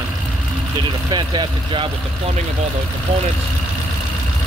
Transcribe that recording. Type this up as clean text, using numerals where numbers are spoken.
They did a fantastic job with the plumbing of all the components.